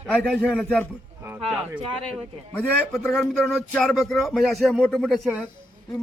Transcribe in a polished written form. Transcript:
काय काय शेळ्यांना चार पण? हा, चार होत्या. म्हणजे पत्रकार मित्रांनो, चार बकर म्हणजे अशा मोठ्या मोठ्या शेळ्या आहेत. तुम्ही.